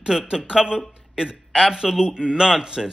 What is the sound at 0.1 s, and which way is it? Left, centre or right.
A man's voice, centre.